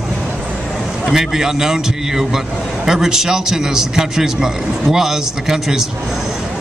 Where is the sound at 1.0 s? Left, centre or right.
Centre.